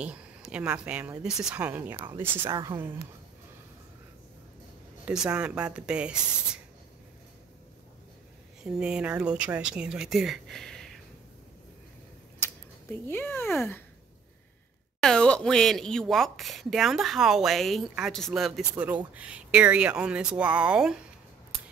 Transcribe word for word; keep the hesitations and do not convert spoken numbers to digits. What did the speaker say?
And my family. This is home, y'all. This is our home. Designed by the best. And then our little trash cans right there. But yeah. So when you walk down the hallway, I just love this little area on this wall.